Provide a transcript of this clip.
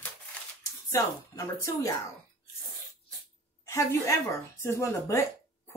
So, number two, y'all. Have you ever, since we're on the butt